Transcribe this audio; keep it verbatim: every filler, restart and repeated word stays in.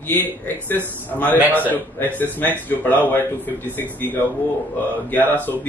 ये एक्सेस हमारे पास जो एक्सेस मैक्स जो पड़ा हुआ है to fifty six giga, वो ग्यारह सौ।